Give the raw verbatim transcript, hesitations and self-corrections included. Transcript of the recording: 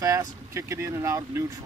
Fast, kick it in and out of neutral.